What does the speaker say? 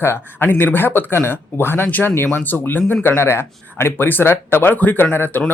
आणि निर्भया पथकानं वाहनांच्या नियमांचं उल्लंघन करणाऱ्या आणि परिसरात टबाळखोरी करणाऱ्या तरुण.